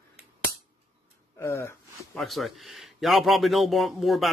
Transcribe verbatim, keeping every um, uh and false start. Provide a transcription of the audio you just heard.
Uh, like I say, y'all probably know more, more about